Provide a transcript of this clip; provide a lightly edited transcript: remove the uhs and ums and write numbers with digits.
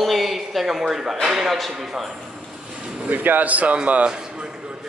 Only thing I'm worried about. Everything else should be fine. We've got some.